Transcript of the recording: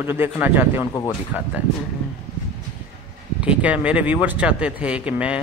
जो देखना चाहते हैं उनको वो दिखाता है। ठीक है, मेरे व्यूअर्स चाहते थे कि मैं।